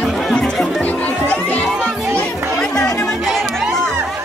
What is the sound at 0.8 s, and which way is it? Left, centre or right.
Music, left.